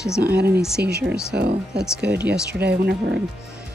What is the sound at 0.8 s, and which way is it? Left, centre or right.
Speech, right.